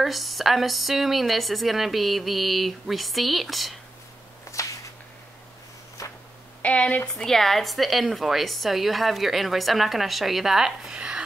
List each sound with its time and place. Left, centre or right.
0.0 s a woman's voice: centre
4.5 s whip: left
6.0 s a sound: left
6.6 s speech: centre
7.2 s a woman's voice: centre